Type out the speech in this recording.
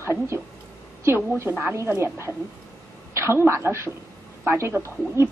很久，进屋去拿了一个脸盆，盛满了水，把这个土一。